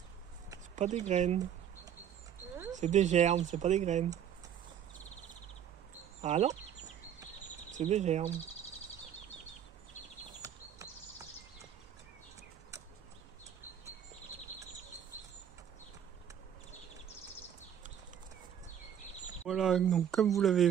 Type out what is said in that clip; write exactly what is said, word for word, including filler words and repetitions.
C'est pas des graines. C'est des germes, c'est pas des graines. Ah non, c'est des germes. Voilà, donc comme vous l'avez